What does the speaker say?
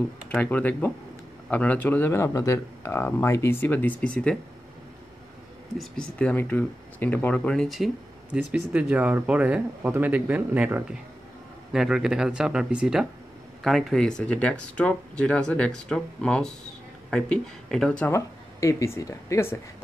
Try করে দেখব। আপনারা চলে যাবেন আপনাদের মাই পিসি বা দিস পিসিতে। দিস পিসিতে আমি একটু স্ক্রিনটা বড় করে নিচ্ছি। দিস পিসিতে যাওয়ার পরে প্রথমে দেখবেন নেটওয়ার্কে দেখা যাচ্ছে আপনার পিসিটা কানেক্ট হয়ে গেছে। যে ডেস্কটপ যেটা আছে, desktop mouse IP, এটা হচ্ছে আমার এই পিসিটা, ঠিক আছে।